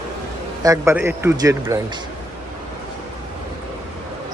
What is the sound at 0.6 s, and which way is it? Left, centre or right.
Speech, centre.